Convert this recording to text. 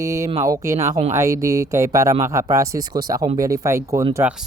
Ma-okay na akong ID kay para maka-process ko sa akong verified contracts.